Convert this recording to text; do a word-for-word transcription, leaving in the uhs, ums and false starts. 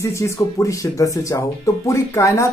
किसी चीज को पूरी शिद्दत से चाहो तो पूरी कायनात।